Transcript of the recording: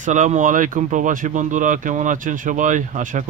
আসসালামু আলাইকুম প্রবাসী বন্ধুরা, কেমন আছেন সবাই? আশা